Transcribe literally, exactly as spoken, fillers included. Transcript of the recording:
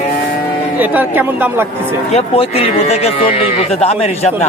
এটার কেমন দাম লাগতেছে? কে পঁয়ত্রিশ বলছে, কে চল্লিশ বলছে, দামের হিসাব না।